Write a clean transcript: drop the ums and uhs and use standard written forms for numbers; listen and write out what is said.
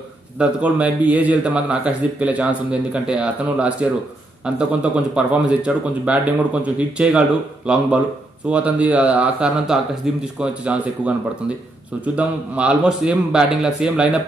Siddharth Kaul maybe age వెళ్తే మాత్రం ఆకాష్ దీప్కి వెళ్ళే ఛాన్స్ ఉంది. ఎందుకంటే అతను లాస్ట్ ఇయర్ అంత కొంత కొంచెం పర్ఫార్మెన్స్ ఇచ్చాడు, కొంచెం బ్యాటింగ్ కూడా కొంచెం హిట్ చేయగలడు long ball. So అతనిది ఆ కారణంతో ఆకాష్ దీప్ తీసుకొని ఛాన్స్ ఎక్కువ కనపడుతుంది. సో చూద్దాం, almost same batting same lineup.